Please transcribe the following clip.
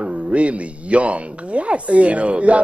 Really young. Yes. You know,